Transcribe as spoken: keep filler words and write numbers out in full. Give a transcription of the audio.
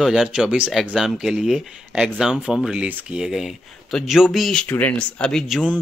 दो हज़ार चौबीस एग्ज़ाम के लिए exam form release किए गए हैं। तो जो भी स्टूडेंट्स अभी जून।